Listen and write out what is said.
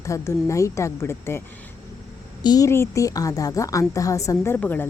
Night ಆಗಿಬಿಡುತ್ತೆ. ಈ ರೀತಿ ಆದಾಗ ಅಂತಹ ಸಂದರ್ಭಗಳಲ್ಲಿ.